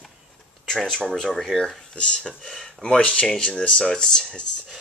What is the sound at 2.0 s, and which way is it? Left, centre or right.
Speech, centre.